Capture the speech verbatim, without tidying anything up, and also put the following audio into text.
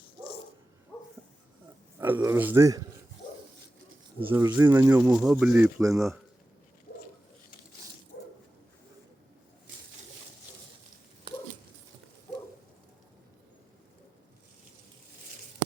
А завжди, завжди на ньому обліплено.